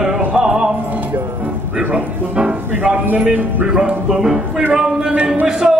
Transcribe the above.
No harm. We run them in, we run them in, we run them in, we run them in, we're so.